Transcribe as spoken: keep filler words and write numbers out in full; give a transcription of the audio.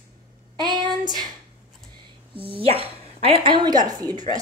And yeah, I, I only got a few dresses.